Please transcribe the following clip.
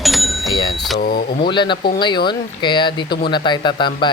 Ayan, so umulan na po ngayon, kaya dito muna tayo tatambay.